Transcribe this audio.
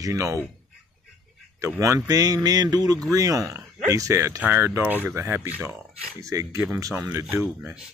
You know, the one thing me and dude agree on, he said a tired dog is a happy dog. He said give him something to do, man.